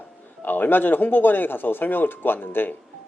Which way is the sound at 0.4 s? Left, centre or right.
Left.